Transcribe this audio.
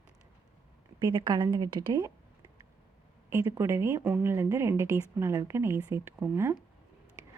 இப்போ இதை கலந்து விட்டுட்டு இது கூடவே 1லேருந்து 2 டீஸ்பூன் அளவுக்கு நெய் சேர்த்துக்கோங்க.